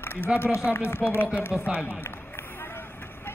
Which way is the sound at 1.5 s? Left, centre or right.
Right.